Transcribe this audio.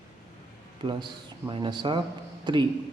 Plus minus of 3.